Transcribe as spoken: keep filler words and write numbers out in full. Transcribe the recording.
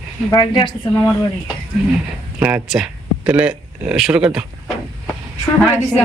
বাইরে আসতেছে মামার বাড়ি। আচ্ছা, তাহলে শুরু করে দাও। শুরু করে দিছি।